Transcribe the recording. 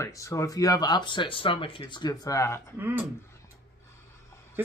So if you have upset stomach, it's good for that.